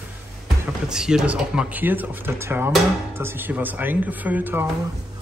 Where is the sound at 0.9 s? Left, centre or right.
Centre.